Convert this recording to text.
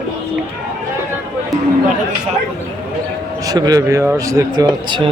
সুপ্রিয় ভিউয়ার্স, দেখতে পাচ্ছেন।